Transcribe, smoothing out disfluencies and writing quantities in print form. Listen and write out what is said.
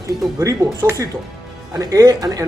વંચિતો, ગરીબો, શોષિતો અને.